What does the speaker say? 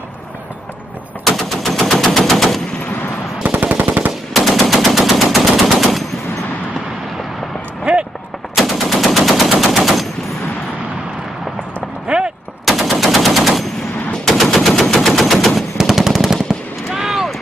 Hit! Hit!